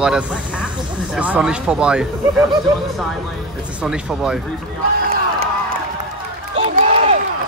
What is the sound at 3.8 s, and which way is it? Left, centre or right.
Speech, centre.